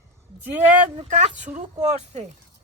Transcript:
যে কাজ শুরু করছে।